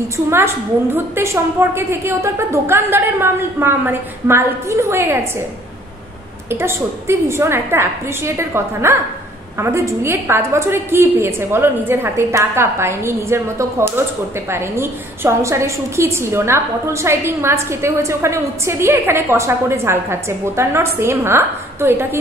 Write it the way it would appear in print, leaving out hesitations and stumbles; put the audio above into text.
কিছু মাস বন্ধুত্বের সম্পর্কে থেকে ও তো একটা দোকানদারের মানে মালকিন হয়ে গেছে। এটা সত্যি ভীষণ একটা অ্যাপ্রিসিয়েটের কথা না? আমাদের জুলিয়েট 5 বছরে কি পেয়েছে বলো? নিজের হাতে টাকা পায়নি, নিজের মতো খরচ করতে পারেনি, সংসারে সুখী ছিল না, পটল সাইটিং মাছ খেতে হয়েছে ওখানে উচ্ছে দিয়ে, এখানে কষা করে ঝাল খাচ্ছে। Both are not same. হ্যাঁ, তো এটা।